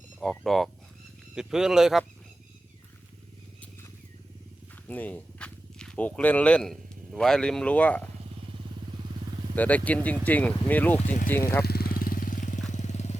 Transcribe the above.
ออกดอก ติดพื้นเลยครับ นี่ ปลูกเล่นๆไว้ริมรั้ว แต่ได้กินจริง ๆ มีลูกจริง ๆ ครับ